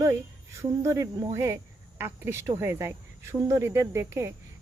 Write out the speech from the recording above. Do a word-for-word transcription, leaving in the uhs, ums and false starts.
সুন্দরীর মোহে আকৃষ্ট হয়ে যায়, সুন্দরীদের দেখে।